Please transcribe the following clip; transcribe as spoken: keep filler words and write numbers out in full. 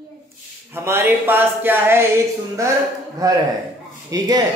हमारे पास क्या है? एक सुंदर घर है, ठीक है।